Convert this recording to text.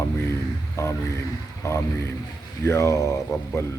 ആമീൻ ആമീൻ ആമീൻ യാ റബ്ബൽ.